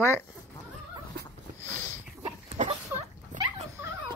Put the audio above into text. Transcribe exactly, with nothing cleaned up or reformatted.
Maar.